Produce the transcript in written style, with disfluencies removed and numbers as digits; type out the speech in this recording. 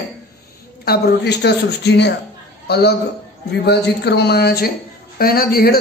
આ પ્રોટિસ્ટા સૃષ્ટિને અલગ વિભાજિત કરવામાં આવ્યા છે. એના દેહડ.